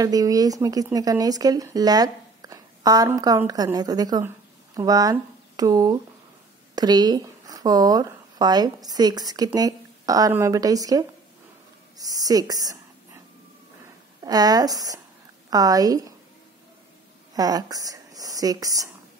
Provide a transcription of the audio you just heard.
दी हुई है, इसमें कितने करने हैं, इसके leg arm count करने हैं। तो देखो 1 2 3 4 5 6, कितने आर्म है बेटा इसके? 6। SIX 6।